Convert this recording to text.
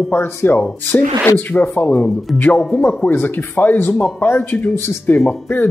Parcial. Sempre que eu estiver falando de alguma coisa que faz uma parte de um sistema perder